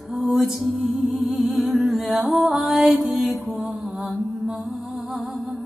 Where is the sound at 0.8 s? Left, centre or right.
Centre.